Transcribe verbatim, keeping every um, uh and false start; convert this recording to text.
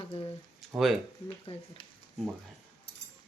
होय. मग काय तर. मग आहे.